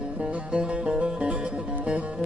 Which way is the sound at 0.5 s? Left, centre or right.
Right.